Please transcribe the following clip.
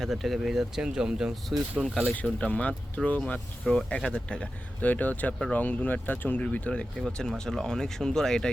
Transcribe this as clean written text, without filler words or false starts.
1000 টাকা পেয়ে যাচ্ছেন জমজম সুইস লোন কালেকশনটা মাত্র মাত্র 1000 টাকা। তো এটা হচ্ছে আপনার রং দুনারটা চুন্ডির ভিতরে দেখতে পাচ্ছেন, মাশাআল্লাহ অনেক সুন্দর। আর এটা।